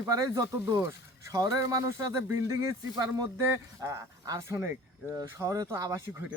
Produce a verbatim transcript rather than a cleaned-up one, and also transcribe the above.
চিপারেই যত দোষ, শহরের মানুষরা যে বিল্ডিং এর চিপার মধ্যে আহ, আর শোনে, আহ, শহরে তো আবাসিক হোটেল।